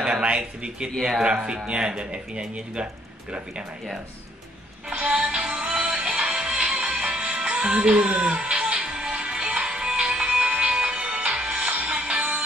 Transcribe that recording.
Agak naik sedikit nih grafiknya, dan Evi nyanyinya juga grafiknya naik. Yes. Aduh.